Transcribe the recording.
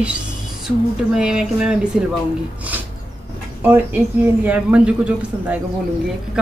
Suit में मैं भी सिलवाऊंगी। और एक ये लिया है, मंजू को जो पसंद आएगा बोलूँगी। एक।